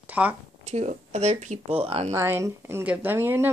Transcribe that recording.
Talk to other people online and give them your number.